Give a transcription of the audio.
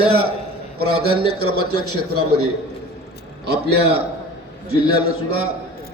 या प्राधान्यक्रमाच्या क्षेत्रामध्ये आपल्या जिल्ह्यानं सुद्धा.